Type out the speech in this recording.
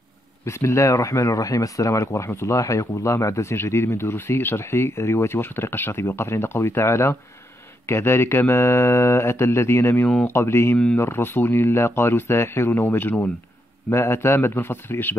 بسم الله الرحمن الرحيم. السلام عليكم ورحمة الله، حياكم الله مع درس جديد من دروس شرح رواية ورش بطريقة الشاطبي. وقفنا عند قوله تعالى: كذلك ما أتى الذين من قبلهم من رسول إلا قالوا ساحر أو مجنون. ما أتى مد منفصل في الإشباع.